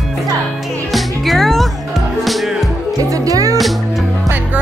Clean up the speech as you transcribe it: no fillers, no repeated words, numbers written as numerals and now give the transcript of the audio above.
Girl? It's a dude? And girl.